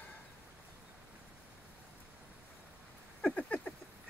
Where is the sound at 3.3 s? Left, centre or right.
Left.